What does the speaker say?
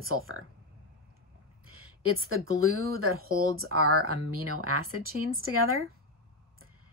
Sulfur. It's the glue that holds our amino acid chains together.